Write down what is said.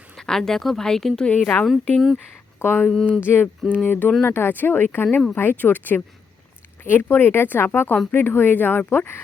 আর দেখো ভাই কিন্তু এই রাউন্ডিং যে দোলনাটা আছে ওইখানে ভাই চড়ছে। এরপর এটা চাপা কমপ্লিট হয়ে যাওয়ার পর।